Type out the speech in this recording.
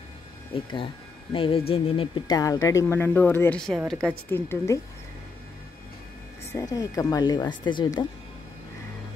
ఇక నైవేద్యం తినే పిట్ట ఆల్రెడీ మనం డోర్ తెరిచే వరకు వచ్చి తింటుంది. సరే, ఇక మళ్ళీ వస్తే చూద్దాం.